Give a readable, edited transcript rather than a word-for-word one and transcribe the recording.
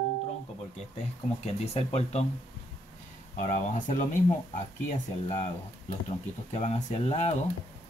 Un tronco, porque este es como quien dice el portón. Ahora vamos a hacer lo mismo aquí hacia el lado. Los tronquitos que van hacia el lado.